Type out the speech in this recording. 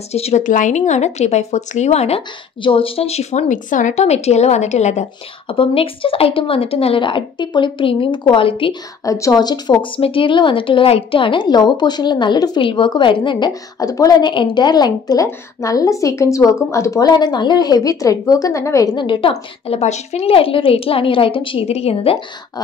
Stitch with lining ആണ്, 3/4 sleeve ആണ്, georgette and chiffon mix ആണ് കേട്ടോ മെറ്റീരിയൽ വന്നിട്ടുള്ളത്. അപ്പം നെക്സ്റ്റ് ഐറ്റം വന്നിട്ട് നല്ലൊരു അടിപൊളി premium quality georgette faux material വന്നിട്ടുള്ളൊരു item ആണ്. ലോവർ പോർഷനിൽ നല്ലൊരു ഫിൽ വർക്ക് വരുന്നുണ്ട്. അതുപോലെ തന്നെ എൻറ്റയർ ലെങ്ത്തിൽ നല്ല സീക്വൻസ് വർക്കും അതുപോലെ തന്നെ നല്ലൊരു ഹെവി ത്രെഡ് വർക്കും തന്നെ വരുന്നുണ്ട് കേട്ടോ. നല്ല ബഡ്ജറ്റ് ഫ്രണ്ട്ലി ആയിട്ടുള്ള റേറ്റിലാണ് ഈ ഒരു ഐറ്റം ചെയ്തിരിക്കുന്നത്.